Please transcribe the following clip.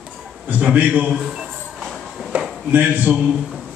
Nuestro amigo Nelson.